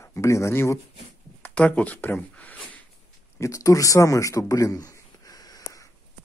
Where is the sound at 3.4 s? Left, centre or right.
Left.